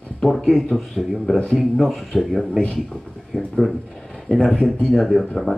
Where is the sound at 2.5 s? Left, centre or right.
Left.